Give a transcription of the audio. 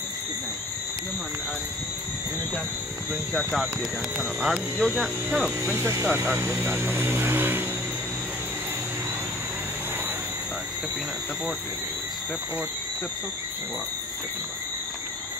Good night. Yeah, man, and then you can, when she talk, you can stand up. Or you can stand up. When she start talk, you start stand up. Alright, step in, step out, baby. Step out, step up, walk, step in back.